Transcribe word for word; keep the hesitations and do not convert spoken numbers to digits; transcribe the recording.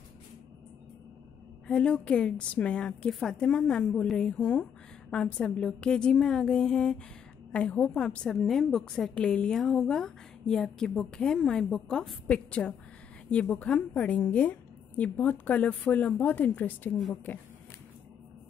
Hello kids, मैं आपकी Fatima ma'am बोल रही हूँ। आप सब लोग केजी में आ गए हैं। I hope आप सब ने बुक सेट ले लिया होगा। ये आपकी बुक है my book of picture. ये बुक हम पढ़ेंगे। ये बहुत कलरफुल और बहुत इंटरेस्टिंग बुक है।